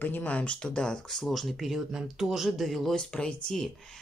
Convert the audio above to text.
Понимаем, что да, сложный период нам тоже довелось пройти.